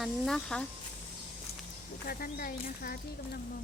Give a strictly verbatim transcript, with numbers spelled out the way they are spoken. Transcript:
นั้นนะคะ ลูกค้าท่านใดนะคะที่กำลังมอง